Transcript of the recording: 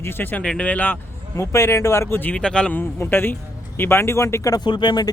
Registration 2032 వరకు జీవితకాలం ఉంటుంది. ఈ బండి కొంటే ఇక్కడ ఫుల్ పేమెంట్.